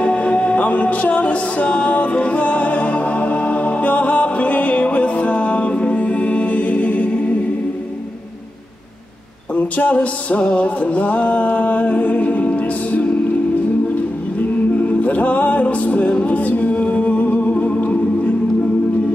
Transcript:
I'm jealous of the way you're happy without me. I'm jealous of the nights that I don't spend with you.